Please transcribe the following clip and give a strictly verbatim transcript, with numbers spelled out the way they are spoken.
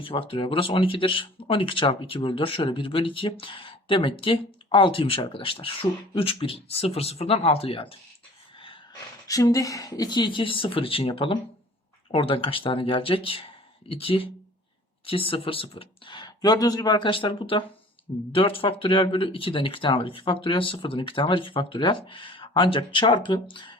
iki faktöriyel. Burası on ikidir. on iki çarpı iki bölü dört şöyle bir bölü iki. Demek ki altıymış arkadaşlar. Şu üç bir sıfır sıfırdan altı geldi. Şimdi iki iki sıfır için yapalım. Oradan kaç tane gelecek? iki iki sıfır sıfır. Gördüğünüz gibi arkadaşlar bu da dört faktöriyel bölü ikiden iki tane var iki faktöriyel, sıfırdan iki tane var iki faktöriyel. Ancak çarpı.